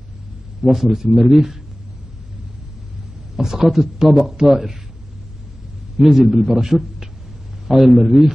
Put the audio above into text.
وصلت المريخ، أسقطت طبق طائر نزل بالباراشوت على المريخ.